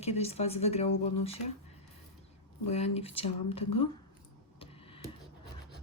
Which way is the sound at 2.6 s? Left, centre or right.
Centre.